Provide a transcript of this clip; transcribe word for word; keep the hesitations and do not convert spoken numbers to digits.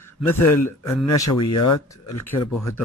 مثل النشويات، الكربوهيدرات.